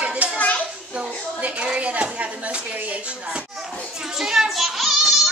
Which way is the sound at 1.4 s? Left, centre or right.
Right.